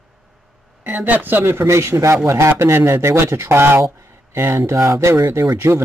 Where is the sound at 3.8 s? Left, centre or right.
Right.